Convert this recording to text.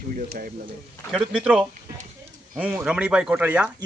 ખેડૂત મિત્રો, હું રમણીભાઈ કોટડિયા.